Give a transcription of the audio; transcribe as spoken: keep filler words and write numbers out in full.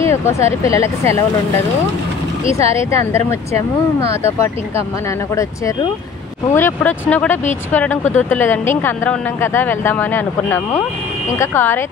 ఒక్కోసారి పిల్లలకి సెలవులు ఉండదు. ఈసారి అయితే అందరం వచ్చాము. మాతో పాటు ఇంకా అమ్మ నాన్న కూడా వచ్చారు. ఊరు ఎప్పుడు వచ్చినా కూడా బీచ్కి వెళ్ళడం కుదురుతలేదండి. ఇంకా అందరం ఉన్నాం కదా వెళ్దామని అనుకున్నాము. ఇంకా కార్ అయితే.